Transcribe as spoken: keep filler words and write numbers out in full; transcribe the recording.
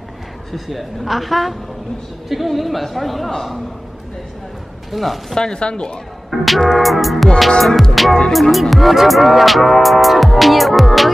谢谢。啊哈，这跟我给你买的花一样，真的，三十三朵。哇，好鲜红啊！这个。你我这不一样，这比我我。